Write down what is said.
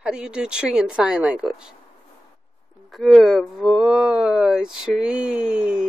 How do you do tree in sign language? Good boy, tree.